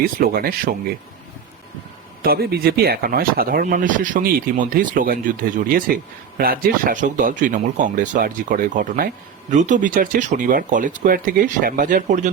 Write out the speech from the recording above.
স্লোগানের সঙ্গে। তবে বিজেপি একা নয়, সাধারণ মানুষের সঙ্গে ইতিমধ্যেই স্লোগান যুদ্ধে জড়িয়েছে রাজ্যের শাসক দল তৃণমূল কংগ্রেস। আরজিকরের ঘটনায় দ্রুত বিচার চেয়ে শনিবার কলেজ স্কোয়ার থেকে শ্যামবাজার পর্যন্ত।